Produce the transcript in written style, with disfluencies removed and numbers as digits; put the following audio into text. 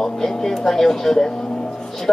点検作業中です。